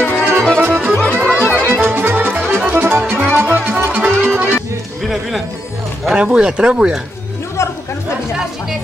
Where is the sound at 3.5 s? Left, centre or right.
Right.